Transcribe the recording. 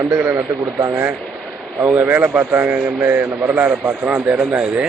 கன்றுகளை நட்டு கொடுத்தாங்க, அவங்க வேலை பார்த்தாங்கன்னு வரலாறை பார்க்குறோம். அந்த இடம் தான் இது.